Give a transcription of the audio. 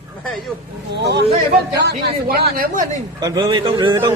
แม่อยู่ โอ้โห นี่ผมจับทิ้งนี่วันไหนเมื่อนี่ มันเพิ่มไม่ต้องรื้อต้อง